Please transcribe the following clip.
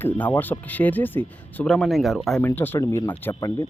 నా వాట్సాప్కి షేర్ చేసి, సుబ్రహ్మణ్యం గారు I'm interested, మీరు నాకు చెప్పండి.